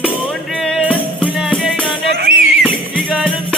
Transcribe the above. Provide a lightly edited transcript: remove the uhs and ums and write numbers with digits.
மூன்று உலகை அடக்கி திகழும்.